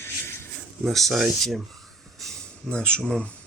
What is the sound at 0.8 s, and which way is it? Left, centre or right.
Speech, centre.